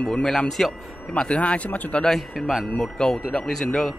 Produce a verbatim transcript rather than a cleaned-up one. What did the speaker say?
bốn mươi lăm triệu. Phiên bản thứ hai trước mắt chúng ta đây, phiên bản một cầu tự động Legender.